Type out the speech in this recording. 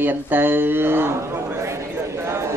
នទៅ។